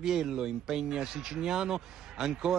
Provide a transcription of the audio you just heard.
Riello impegna Sicignano, ancora.